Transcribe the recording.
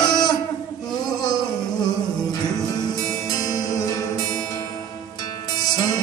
ओ दिल।